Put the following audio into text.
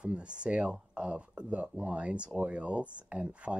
From the sale of the wines, oils, and fine.